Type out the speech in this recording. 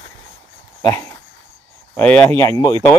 Đây. Đây, hình ảnh buổi tối.